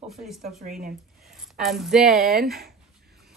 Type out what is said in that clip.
Hopefully it stops raining. And then